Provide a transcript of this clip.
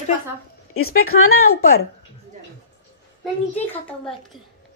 इस पे खाना है ऊपर। मैं नीचे ही खाता हूँ बैठ के।